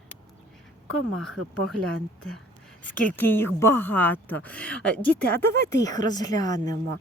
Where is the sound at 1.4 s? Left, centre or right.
Right.